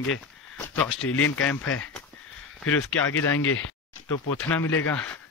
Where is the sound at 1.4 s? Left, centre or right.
Centre.